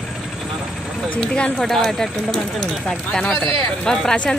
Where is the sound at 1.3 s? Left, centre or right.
Centre.